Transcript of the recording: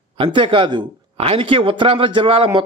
అంతేకాదు, ఆయనకే ఉత్తరాంధ్ర జిల్లాల